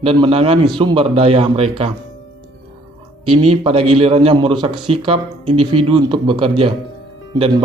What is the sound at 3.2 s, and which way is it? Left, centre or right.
A man's voice, right.